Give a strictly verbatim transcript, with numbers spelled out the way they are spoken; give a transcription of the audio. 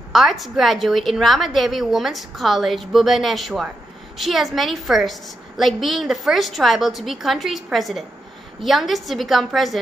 Arts graduate in Ramadevi Women's College, Bhubaneswar. She has many firsts, like being the first tribal to be country's president, youngest to become president.